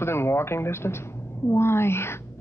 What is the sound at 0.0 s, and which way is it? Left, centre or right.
Speech, left.